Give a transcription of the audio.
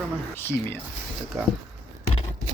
Хімія така.